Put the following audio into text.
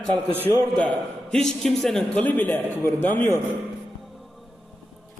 Kalkışıyor da hiç kimsenin kılı bile kıpırdamıyor.